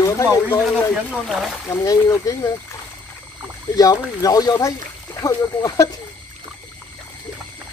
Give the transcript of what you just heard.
Thấy con kiến luôn hả? Nằm ngay lau kiến nữa. Bây giờ mới rọi vô thấy con ếch.